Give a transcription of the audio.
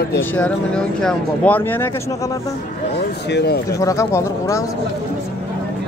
5,5 million kam bor. Bormi yana aka shunaqalardan? Bor, serob. Telefon raqam qoldirib ko'ramizmi?